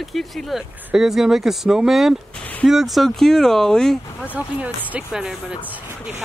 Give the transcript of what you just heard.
How cute she looks. Are you guys going to make a snowman? You look so cute, Ollie. I was hoping it would stick better, but it's pretty